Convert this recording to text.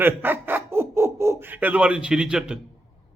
എന്ന് പറഞ്ഞ് ചിരിച്ചിട്ട്.